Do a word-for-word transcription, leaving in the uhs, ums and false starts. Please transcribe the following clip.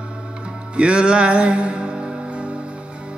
Your light.